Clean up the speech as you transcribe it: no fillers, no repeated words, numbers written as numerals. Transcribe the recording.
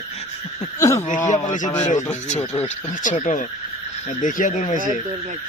দেখিয়া পালাইছে দৌড়ে। ছোট। ছোট দেখিয়া দৌড় মারছে।